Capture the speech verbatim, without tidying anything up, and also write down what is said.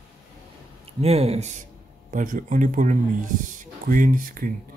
Yes, but the only problem is green screen.